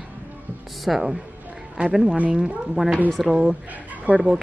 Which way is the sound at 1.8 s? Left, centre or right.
Right.